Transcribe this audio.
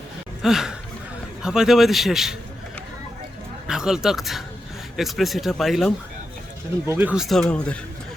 হাঁপাইতে হাঁপাইতে শেষ। আকাল তখ্ত এক্সপ্রেস এটা পাইলাম, এখন বগি খুঁজতে হবে আমাদের।